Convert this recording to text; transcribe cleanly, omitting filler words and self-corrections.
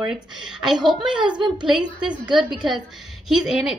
I hope my husband plays this good because he's in it.